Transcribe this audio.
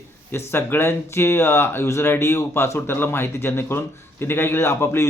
ते सगळ्यांचे user ID, password त्यांना माहिती, जेणेकरून त्यांनी काय केलं, आपापले.